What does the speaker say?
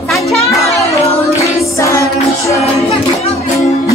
Sunshine! My only sunshine.